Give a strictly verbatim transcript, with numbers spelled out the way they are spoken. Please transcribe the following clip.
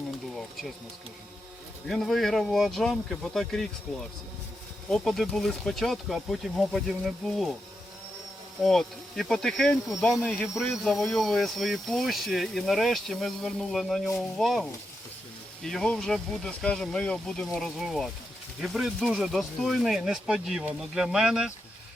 Рекомендував, чесно скажу. Він виграв у Аджамки, бо так рік склався. Опади були спочатку, а потім опадів не було. От. І потихеньку даний гібрид завойовує свої площі, і нарешті ми звернули на нього увагу. І його вже буде, скажімо, ми його будемо розвивати. Гібрид дуже достойний, несподівано для мене.